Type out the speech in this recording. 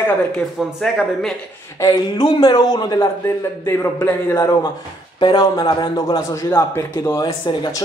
Perché Fonseca per me è il numero uno dei problemi della Roma. Però me la prendo con la società perché doveva essere cacciato.